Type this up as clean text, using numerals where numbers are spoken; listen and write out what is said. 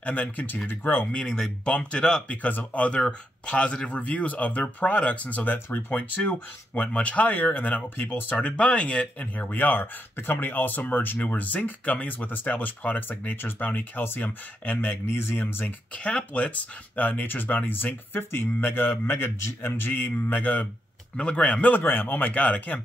And then continued to grow, meaning they bumped it up because of other positive reviews of their products. And so that 3.2 went much higher, and then people started buying it, and here we are. The company also merged newer zinc gummies with established products like Nature's Bounty Calcium and Magnesium Zinc Caplets, Nature's Bounty Zinc 50 Mega Mg Mega Milligram. Oh my God, I can't